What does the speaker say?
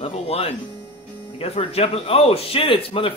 Level 1. I guess we're jumping. Oh shit, it's mother.